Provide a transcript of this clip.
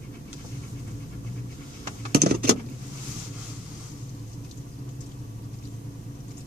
(no speech)